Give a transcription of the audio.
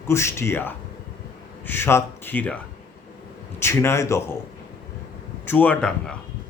Kushtia, Satkhira, Jhenaidah, Chuadanga.